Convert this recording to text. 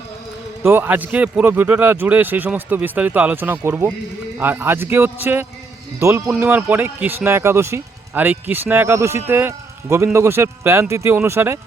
তো আজকে পুরো ভিডিওটা জুড়ে সেই সমস্ত বিস্তারিত আলোচনা করব। আর আজকে হচ্ছে দোল পূর্ণিমার পরে কৃষ্ণা একাদশী। আর এই কৃষ্ণা একাদশীতে গোবিন্দ ঘোষের প্রয়াণতিথি অনুসারে।